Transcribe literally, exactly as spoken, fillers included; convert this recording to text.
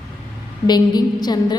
Bankim Chandra.